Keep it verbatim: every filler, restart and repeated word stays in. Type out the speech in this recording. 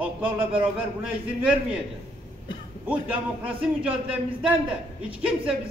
Halklarla beraber buna izin vermeyeceğiz. Bu demokrasi mücadelemizden de hiç kimse bizi